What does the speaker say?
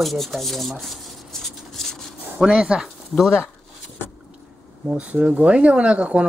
入れてあげます。お姉さん、どうだ？もうすごいね、お腹この。